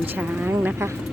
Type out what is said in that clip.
ช้างนะคะ